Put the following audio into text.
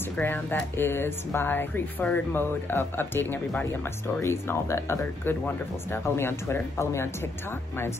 Instagram. That is my preferred mode of updating everybody on my stories and all that other good, wonderful stuff. Follow me on Twitter. Follow me on TikTok. My